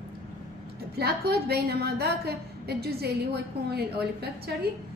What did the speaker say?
Placode، بينما ذاك الجزء اللي هو يكون ال olfactory.